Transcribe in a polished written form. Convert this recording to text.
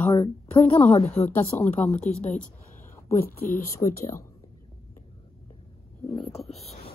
Pretty kind of hard to hook. That's the only problem with these baits, with the Squidtail. Really close.